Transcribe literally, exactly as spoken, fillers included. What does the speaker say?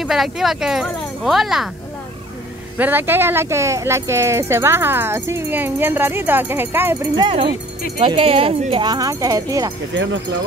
Hiperactiva que... Hola. Hola. Hola. ¿Verdad que ella es la que, la que se baja así bien, bien rarito, que se cae primero? Porque ella es que, ajá, que se tira. Que tiene unos clavos.